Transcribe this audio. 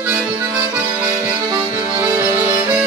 (no speech)